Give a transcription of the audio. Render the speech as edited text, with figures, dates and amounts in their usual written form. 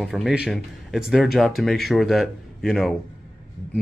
Information. It's their job to make sure that, you know,